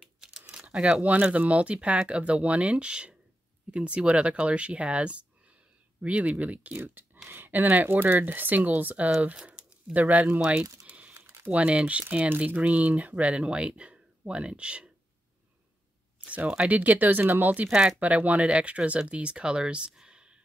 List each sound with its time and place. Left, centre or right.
0.5 s a sound: centre
1.0 s speech: right
10.9 s crumpling: right
11.5 s speech: centre
16.3 s speech: right